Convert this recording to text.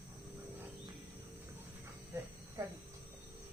Kadi.